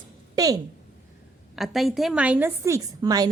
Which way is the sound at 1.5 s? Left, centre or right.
Centre.